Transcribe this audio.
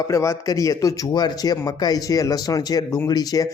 આપણે વાત કરીએ તો જુવાર છે, મકાઈ છે, લસણ છે, ડુંગળી છે.